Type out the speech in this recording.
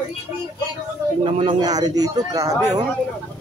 Tingnan mo nangyari dito, grabe oh.